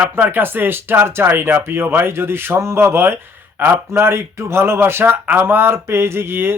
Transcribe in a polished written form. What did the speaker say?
আপনার কাছে স্টার চাই না প্রিয় ভাই, যদি সম্ভব হয় আপনার একটু ভালোবাসা আমার পেজে গিয়ে।